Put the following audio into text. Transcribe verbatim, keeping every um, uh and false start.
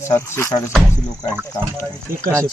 सातशे साडेसातशे लोक आहेत काम करायला.